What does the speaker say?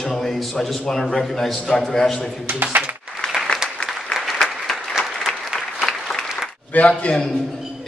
So I just want to recognize Dr. Ashley, if you please stand. Back in